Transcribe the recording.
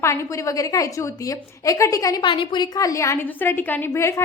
पाणीपुरी वगैरे खायची होती. एका ठिकाणी पाणीपुरी खाल्ली आणि दुसऱ्या ठिकाणी भेळ.